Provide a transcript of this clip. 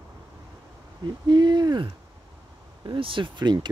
Ja, det er så flinke.